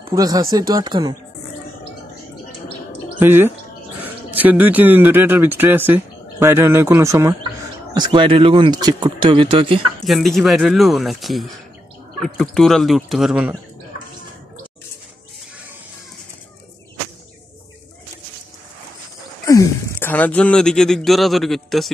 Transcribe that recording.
পুরো খাঁচাই তো আটকানো। এই যে আজকে 2-3 দিন ধরে এটার ভিতরে আছে, বাইরে হয় নাই কোনো সময়। আজকে বাইরে হলো কোন চেক করতে হবে তো আগে। এখান থেকে বাইরে হলো নাকি একটু তোরাল দিয়ে উঠতে পারবো না। খানার জন্য এদিকে এদিক দৌড়াদৌড়ি করতেছি।